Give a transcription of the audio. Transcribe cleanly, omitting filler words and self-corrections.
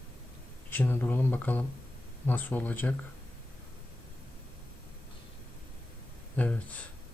İçinde duralım bakalım nasıl olacak. Evet.